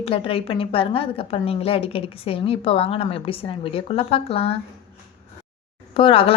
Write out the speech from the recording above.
வீட்டில் ட்ரை பண்ணி பாருங்கள். அதுக்கப்புறம் நீங்களே அடிக்கடிக்கு செய்வீங்க. இப்போ வாங்க நம்ம எப்படி செய்யலாம் வீடியோக்குள்ளே பார்க்கலாம். இப்போ ஒரு அகல